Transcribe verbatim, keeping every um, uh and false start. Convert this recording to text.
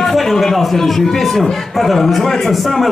Никто не угадал следующую песню, которая называется «Самый